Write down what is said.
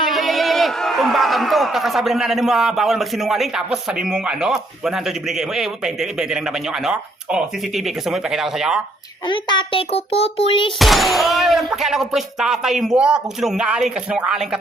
Ay, ay, ay, ay, ay. Itong batang to, kakasabi ng nanay mo bawal magsinungaling, tapos sabi mong ano, 100 yung binigay mo, eh, 20, 20 lang naman yung ano. Oh, CCTV, gusto mo ipakita ko sa'yo? Ang tatay ko po, pulis eh. Ay, walang pakialam ko, please, tatay mo, kung sinungaling ka, sinungaling ka.